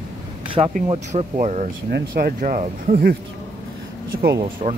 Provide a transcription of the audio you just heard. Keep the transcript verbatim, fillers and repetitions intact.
Shopping with Tripwire is an inside job. It's a cool little store.